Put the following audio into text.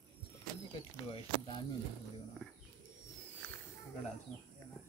अलिकति ठुलो भएपछि दामी हुन्छ खुकुरी बनाउनु। हाल्छु म।